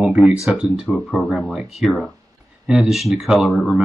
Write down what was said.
Won't be accepted into a program like Kira. In addition to color, it